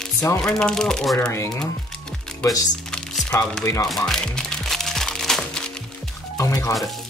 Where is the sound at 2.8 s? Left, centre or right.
Centre.